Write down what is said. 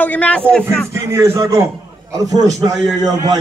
About 15 years ago, the first time I hear your voice.